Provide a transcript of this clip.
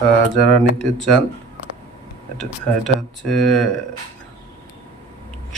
যারা নিতে চান, এটা হচ্ছে।